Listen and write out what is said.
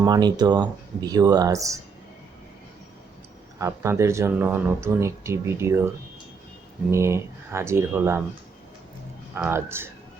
সম্মানিত ভিউয়ার্স, আপনাদের জন্য নতুন একটি ভিডিও নিয়ে হাজির হলাম আজ।